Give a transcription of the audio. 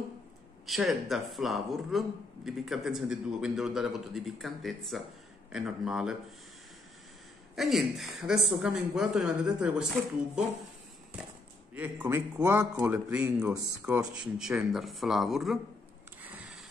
Cheddar Flavor di piccantezza 22, quindi devo dare voto di piccantezza, è normale. E niente, adesso cambio inquadrato, mi vedete questo tubo. Eccomi qua con le Pringles Scorching Cheddar Flavor.